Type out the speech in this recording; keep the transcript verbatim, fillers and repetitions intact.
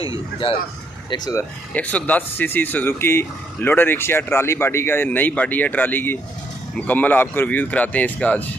एक सौ दस एक सौ दस C C Suzuki loader rickshaw trolley body का, ये नई बॉडी है ट्राली की। मुकम्मल आपको रिव्यू कराते हैं इसका आज।